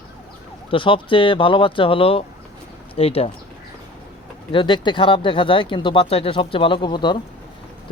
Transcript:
তো সবচেয়ে ভালো বাচ্চা হলো এইটা। এটা দেখতে খারাপ দেখা যায়, কিন্তু বাচ্চা এটা সবচেয়ে ভালো কবুতর। তো।